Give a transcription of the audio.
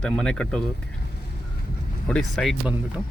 ಮನೆ ಕಟ್ಟೋದಕ್ಕೆ. ನೋಡಿ, ಸೈಟ್ ಬಂದ್ಬಿಟ್ಟು.